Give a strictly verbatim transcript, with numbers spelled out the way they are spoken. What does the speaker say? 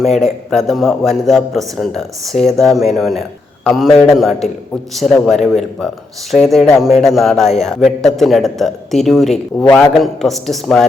അമ്മയുടെ പ്രഥമ വനിതാ പ്രസിഡന്റ് ശ്വേതാ മേനോന് അമ്മയുടെ നാട്ടിൽ ഉജ്ജ്വല വരവേൽപ്പ്. ശ്വേതയുടെ അമ്മയുടെ നാടായ വെട്ടത്തിനടുത്ത് തിരൂരിൽ വാഗൺ ട്രസ്റ്റ് സ്മാരക.